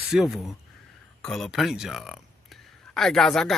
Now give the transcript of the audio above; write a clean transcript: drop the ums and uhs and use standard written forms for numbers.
Silver color paint job. All right, guys, I got